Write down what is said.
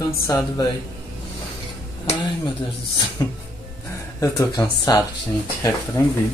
Cansado, velho. Ai, meu Deus do céu. Eu tô cansado, gente. Repreendido.